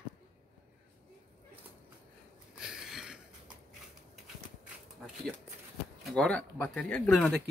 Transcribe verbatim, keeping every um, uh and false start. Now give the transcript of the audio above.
Aqui, ó. Agora a bateria é grande aqui.